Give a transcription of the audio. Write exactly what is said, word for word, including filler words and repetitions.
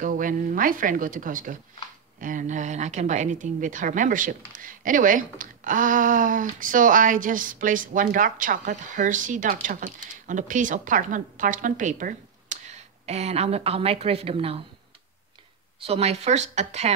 When my friend go to Costco, and, uh, I can buy anything with her membership. Anyway, uh, so I just placed one dark chocolate, Hershey dark chocolate, on a piece of parchment, parchment paper, and I'm, I'll microwave them now. So my first attempt.